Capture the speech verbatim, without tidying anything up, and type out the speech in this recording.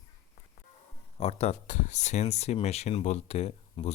অর্থাৎ CNC machine বলতে।